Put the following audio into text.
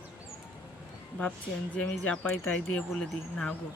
ভাবছেন যে আমি যা পাই তাই দিয়ে বলে দিই, না গো।